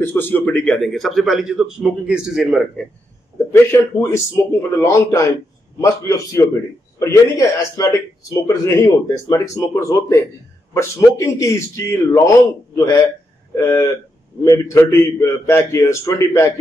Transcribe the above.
इसको सीओपीडी कह देंगे। सबसे पहली चीज तो स्मोकिंग की हिस्ट्री ज़हन में रखें। The patient who is smoking for the long time must be of COPD। पर यह नहीं कि एस्थमेटिक स्मोकर्स नहीं होते, एस्थमेटिक स्मोकर्स होते हैं, बट स्मोकिंग की हिस्ट्री लॉन्ग जो है maybe 30 pack years, 20 pack।